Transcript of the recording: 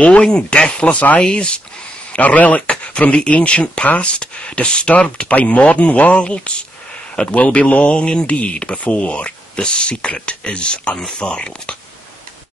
Glowing, deathless eyes? A relic from the ancient past, disturbed by modern worlds? It will be long indeed before the secret is unfurled.